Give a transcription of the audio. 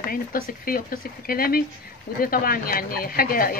بتثق فيا وبتثق في كلامي، ودي طبعا يعني حاجة.